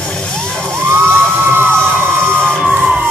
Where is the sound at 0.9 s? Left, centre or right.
Right.